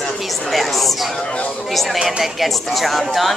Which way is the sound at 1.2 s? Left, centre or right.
Centre.